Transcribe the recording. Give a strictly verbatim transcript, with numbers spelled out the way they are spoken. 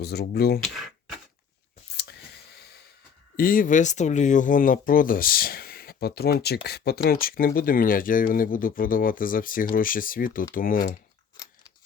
Зроблю. І виставлю його на продаж. Патрончик, патрончик не буду міняти, я його не буду продавати за всі гроші світу, тому.